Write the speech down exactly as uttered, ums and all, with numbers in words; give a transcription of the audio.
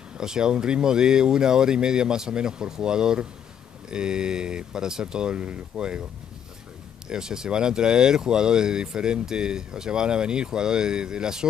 O sea, un ritmo de una hora y media más o menos por jugador eh, para hacer todo el juego. O sea, se van a traer jugadores de diferentes, o sea, van a venir jugadores de, de la zona.